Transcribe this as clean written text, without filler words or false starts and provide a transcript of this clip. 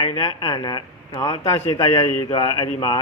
နဲ့ N နဲ့နော်သန့်ရှင်းသပ်ရပ်ရေးအတွက်အဲ့ဒီမှာ